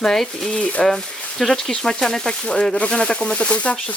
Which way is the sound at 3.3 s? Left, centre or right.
Left.